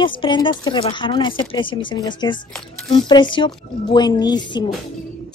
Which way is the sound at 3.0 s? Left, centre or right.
Centre.